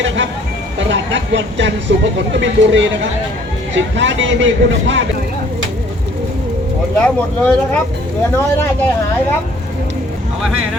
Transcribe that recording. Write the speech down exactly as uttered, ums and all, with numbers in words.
นะครับ ตลาดนัดวันจันทร์สุภผลกบินบุรีนะครับ สินค้าดีมีคุณภาพ หมดแล้วหมดเลยนะครับเหลือน้อยน่าใจหายครับ เอาไว้ให้นะ